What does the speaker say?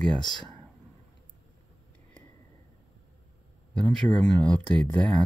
Guess. But I'm sure I'm going to update that.